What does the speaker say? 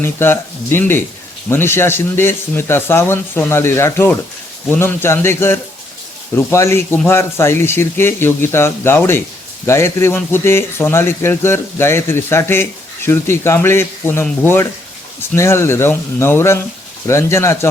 Anita Dinde, Manisha Shinde, Smita Sawant, Sonali Rathod, Poonam Chandekar, Rupali Kumbhar, Sayali Shirke, Yogita Gawade, Gayatri Vanpute, Sonali Kelkar, Gayatri Sathe, Shruti Kamble, Poonam Bhuvad, Snehal Navrang, Ranjana.